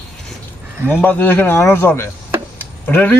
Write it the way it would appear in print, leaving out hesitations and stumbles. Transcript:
মোমবাতি এখানে আনো চলে। রেডি।